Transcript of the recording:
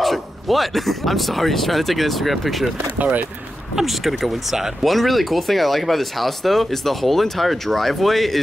What? I'm sorry, he's trying to take an Instagram picture. All right. I'm just going to go inside. One really cool thing I like about this house though is the whole entire driveway